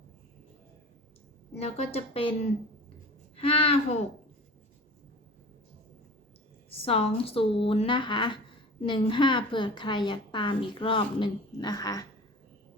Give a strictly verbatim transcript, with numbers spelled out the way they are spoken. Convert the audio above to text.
แล้วก็จะเป็น ห้าหก สองศูนย์นะคะหนึ่งห้าเผื่อใครอยากตามอีกรอบหนึ่งนะคะ